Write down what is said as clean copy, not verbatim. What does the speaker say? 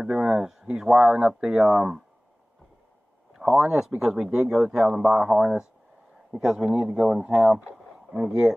Doing is he's wiring up the harness, because we did go to town and buy a harness because we need to go in town and get.